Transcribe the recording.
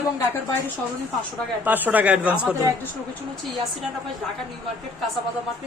এবং ঢাকার বাইরে সর্বনিম্ন 500 টাকা। 500 টাকা অ্যাডভান্স করতে হবে। আমাদের অ্যাড্রেস লোকেশন হচ্ছে Yasin enterprise, Dhaka new market, কাঁচাবাজার market.